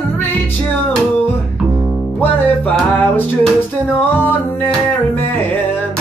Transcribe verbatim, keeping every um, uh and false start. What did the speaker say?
Reach you? What if I was just an ordinary man?